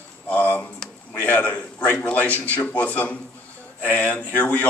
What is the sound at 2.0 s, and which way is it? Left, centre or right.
A man's voice, left.